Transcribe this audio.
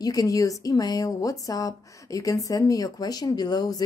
You can use email, WhatsApp. You can send me your question below.